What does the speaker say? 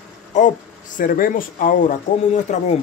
Observemos ahora cómo nuestra bomba.